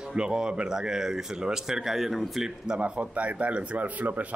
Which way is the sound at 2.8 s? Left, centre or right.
Right.